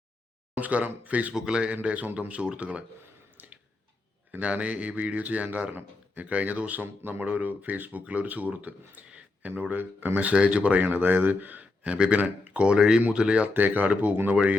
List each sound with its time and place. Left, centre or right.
0.5 s speech: right
1.3 s speech: centre
4.3 s speech: right
10.8 s speech: right
13.5 s speech: right